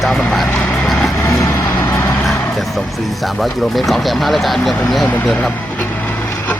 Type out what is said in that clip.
9,000 บาทราคานี้ จะส่งฟรี 300 กิโลเมตรของแถม5รายการยังคงมีให้เหมือนเดิมครับ